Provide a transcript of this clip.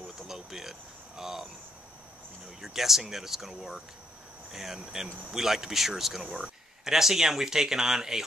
With the low bid. You know, you're guessing that it's going to work, and we like to be sure it's going to work. At SEM, we've taken on a